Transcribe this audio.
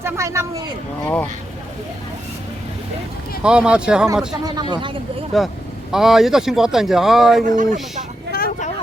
125 nghìn. 어. How much, how much? 125 nghìn, 2,5 cân. 자, 아, 여자친구 왔다, 이제. 아이고, 씨.